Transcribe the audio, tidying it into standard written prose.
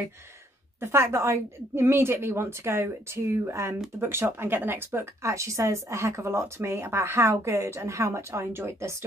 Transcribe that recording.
The fact that I immediately want to go to the bookshop and get the next book actually says a heck of a lot to me about how good and how much I enjoyed this story.